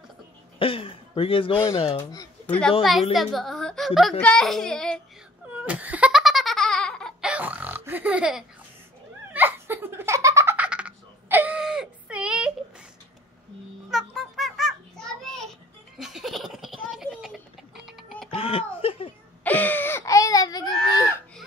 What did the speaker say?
Where you guys going now? Where you To the going, Julie? festival. To the festival? See? I love it.